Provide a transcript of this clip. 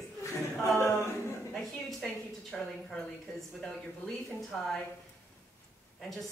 A huge thank you to Charlie and Carly, because without your belief in Ty and just